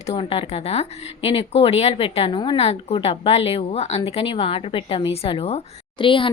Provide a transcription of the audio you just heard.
ఉంటారు కదా. నేను ఎక్కువ వడియాలు పెట్టాను, నాకు డబ్బా లేవు, అందుకని ఆర్డర్ పెట్టా మీషోలో. 300.